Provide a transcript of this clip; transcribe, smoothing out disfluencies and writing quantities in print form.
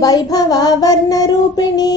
వైభవ వర్ణరూపిణి.